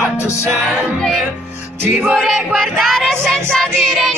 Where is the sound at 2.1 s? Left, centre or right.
Centre.